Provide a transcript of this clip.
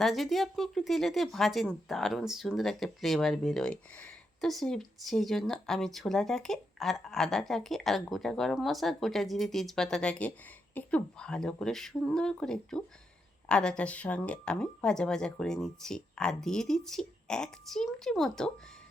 যদি আপনি একটু তেলেতে ভাজেন, দারুণ সুন্দর একটা ফ্লেভার বেরোয়। তো সেই সেই জন্য আমি ছোলাটাকে আর আদাটাকে আর গোটা গরম মশলা, গোটা জিরে, তেজপাতাটাকে একটু ভালো করে সুন্দর করে একটু আদাটার সঙ্গে আমি ভাজা ভাজা করে নিচ্ছি। আর দিয়ে দিচ্ছি এক চিমটি মতো।